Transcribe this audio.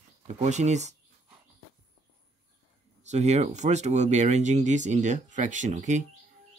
The question is, so here first we'll be arranging this in the fraction, okay?